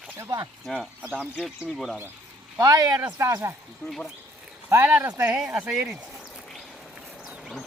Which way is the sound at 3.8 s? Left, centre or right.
Centre.